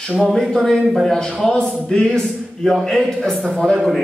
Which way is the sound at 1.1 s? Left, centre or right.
Centre.